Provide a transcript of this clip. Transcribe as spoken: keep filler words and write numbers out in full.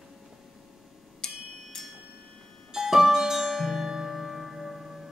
(no speech)